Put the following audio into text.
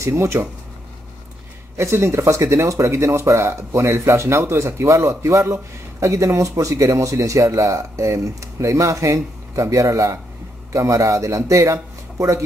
Decir mucho. Esta es la interfaz que tenemos. Por aquí tenemos para poner el flash en auto, desactivarlo, activarlo. Aquí tenemos por si queremos silenciar la imagen, cambiar a la cámara delantera. Por aquí.